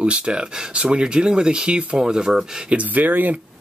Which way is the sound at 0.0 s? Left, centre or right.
Centre.